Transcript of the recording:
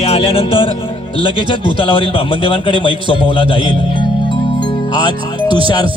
आल्यानंतर लगेचच भूतालावरील ब्राह्मणदेवांकडे माईक सोपवला जाईल. आज तुषार.